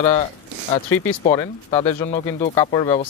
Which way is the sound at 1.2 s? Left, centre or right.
Centre.